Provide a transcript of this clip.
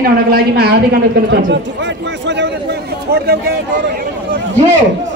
हुनको लागि म हार्दिक अनुरोध गर्न चाहन्छु। यो।